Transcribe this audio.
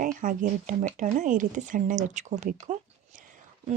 ಹಾಗೆ 2 ಟೊಮೆಟೊನ ಈ ರೀತಿ ಸಣ್ಣಗೆ ಹಚ್ಕೋಬೇಕು.